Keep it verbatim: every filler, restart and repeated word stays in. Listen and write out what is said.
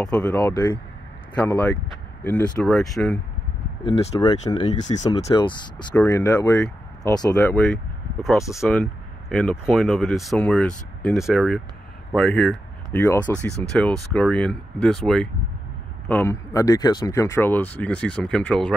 Off of it all day, kind of like in this direction, in this direction, and you can see some of the tails scurrying that way, also that way across the sun, and the point of it is somewhere is in this area right here. You can also see some tails scurrying this way. Um, I did catch some chemtrailers. You can see some chemtrails right.